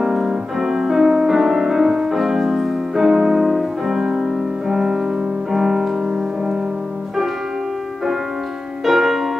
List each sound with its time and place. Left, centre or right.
0.0 s music: centre
8.8 s music: centre